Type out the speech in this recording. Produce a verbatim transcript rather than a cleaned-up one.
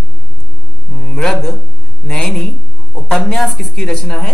मृग नयनी उपन्यास किसकी रचना है?